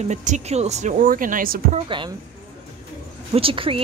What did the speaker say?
Meticulously organized program, which creates.